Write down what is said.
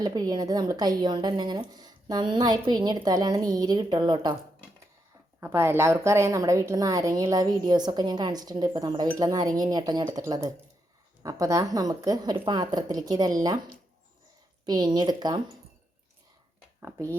പിഴിയണത് നമ്മൾ കൈ കൊണ്ട് തന്നെ അങ്ങനെ നന്നായി പിഴിഞ്ഞെടുത്താലാണ് നീര് കിട്ടുള്ളൂ കേട്ടോ. അപ്പോൾ എല്ലാവർക്കും അറിയാം, നമ്മുടെ വീട്ടിൽ നാരങ്ങയുള്ള വീഡിയോസൊക്കെ ഞാൻ കാണിച്ചിട്ടുണ്ട്. ഇപ്പോൾ നമ്മുടെ വീട്ടിലെ നാരങ്ങ തന്നെയാണ് കേട്ടോ ഞാൻ എടുത്തിട്ടുള്ളത്. അപ്പോൾ അതാ നമുക്ക് ഒരു പാത്രത്തിലേക്ക് ഇതെല്ലാം പിഴിഞ്ഞെടുക്കാം. അപ്പോൾ ഈ